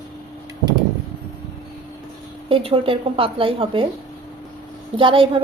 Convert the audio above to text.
এই ঝোলটা এরকম পাতলাই হবে। যারা এভাবে